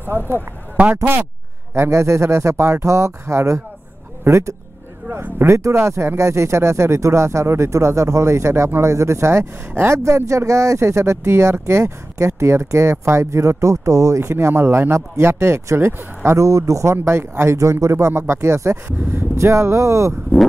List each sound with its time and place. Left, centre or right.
0.0 s speech: right
1.7 s speech: right
5.0 s speech: right
5.5 s speech: right